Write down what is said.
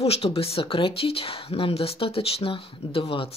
Чтобы сократить, нам достаточно 20.